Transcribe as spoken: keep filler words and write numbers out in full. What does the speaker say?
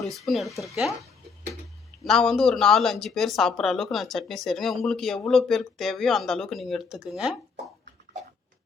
ஒரு ஸ்பூன் எடுத்திருக்கேன். நான் வந்து ஒரு நாலு அஞ்சு பேர் சாப்பிட்ற அளவுக்கு நான் சட்னி செய்கிறேங்க. உங்களுக்கு எவ்வளோ பேருக்கு தேவையோ அந்த அளவுக்கு நீங்கள் எடுத்துக்கோங்க.